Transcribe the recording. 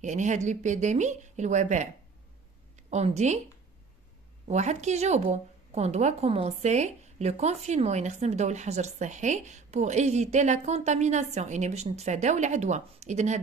يعني هاد l'épidémie الوباء. On dit، واحد كيجاوبو، qu'on doit commencer le confinement، يعني خصنا نبداو الحجر الصحي، pour éviter la contamination، يعني باش نتفاداو العدوى. إذا هاد.